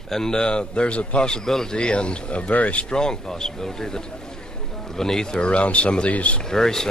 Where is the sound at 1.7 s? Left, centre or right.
Left.